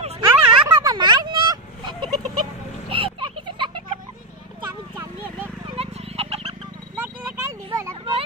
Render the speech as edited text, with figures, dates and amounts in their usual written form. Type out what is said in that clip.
અરે હા બાબા, માર ને. ચાવી ચાલી બે. બાકી કાલ દી બોલ.